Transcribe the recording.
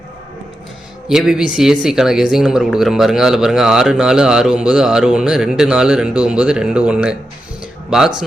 ஏபிபிசிஎஸ்சிக்கான guessing number கொடுக்குறேன் பாருங்கள். அதில் பாருங்கள், 64 69 61 24 29 21. பாக்ஸ்.